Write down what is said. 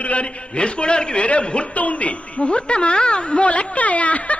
గాని వేసుకోవడానికి వేరే ముహూర్తం ఉంది. ముహూర్తమా? మూలక్కాయ.